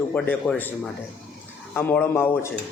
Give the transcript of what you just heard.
ઉપર ડેકોરેશન માટે. આ મોળો માવો છે.